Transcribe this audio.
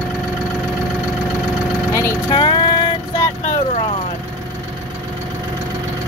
And he turns that motor on.